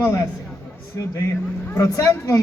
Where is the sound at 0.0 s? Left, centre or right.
Left.